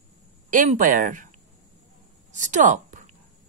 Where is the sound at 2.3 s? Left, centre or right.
Right.